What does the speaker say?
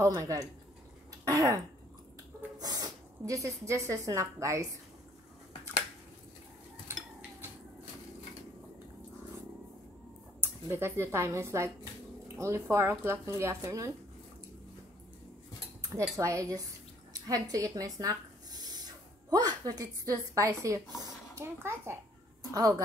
Oh my god. This is just a snack, guys. Because the time is like only 4 o'clock in the afternoon. That's why I just had to eat my snack. Whew, but it's too spicy. Can I cut it? Oh god.